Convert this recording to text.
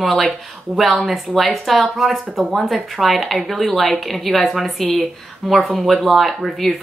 More like wellness lifestyle products, but the ones I've tried I really like, and if you guys want to see more from Woodlot reviewed